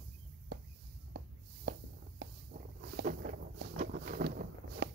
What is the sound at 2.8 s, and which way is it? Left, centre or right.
Boat, right.